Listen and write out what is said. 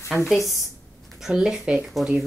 And this prolific body of